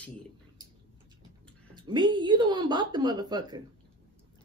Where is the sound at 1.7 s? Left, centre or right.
Centre.